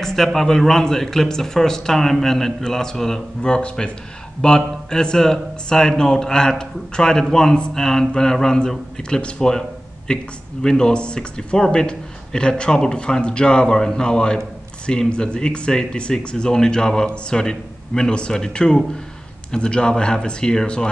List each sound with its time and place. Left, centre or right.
0.0 s a man's voice: centre